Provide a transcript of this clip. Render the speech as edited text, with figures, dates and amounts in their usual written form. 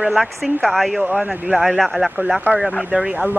Relaxing kaayo oh, naglaala-lakaw rami diri.